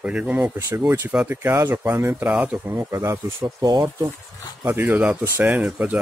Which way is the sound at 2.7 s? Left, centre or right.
Right.